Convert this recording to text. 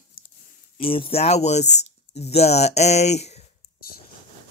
If that was the A.